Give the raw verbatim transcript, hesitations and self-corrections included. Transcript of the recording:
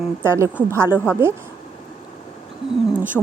তাহলে খুব ভালো হবে।